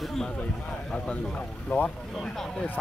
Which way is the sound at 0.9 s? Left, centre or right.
Left.